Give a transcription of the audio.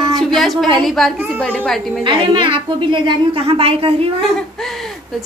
शुभी आज पहली बार किसी बर्थडे पार्टी में जा रही है। मैं आपको भी ले जा रही हूँ, कहाँ बाय कर रही हूँ। तो।